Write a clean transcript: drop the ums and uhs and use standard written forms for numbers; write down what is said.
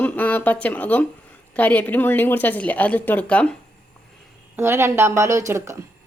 പച്ചമുളകും കരിവേപ്പിലും ഉള്ളിയും കൂടി ചതച്ചില്ലേ, അതിട്ട് കൊടുക്കാം. അതുപോലെ രണ്ടാം പാൽ ഒഴിച്ചെടുക്കാം.